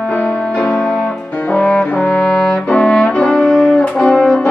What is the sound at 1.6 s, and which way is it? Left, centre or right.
Brass instrument, centre.